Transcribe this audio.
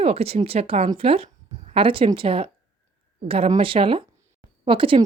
1 చెంచా కార్న్ఫ్లవర్, అర చెంచా గరం మసాలా, 1 చెంచా.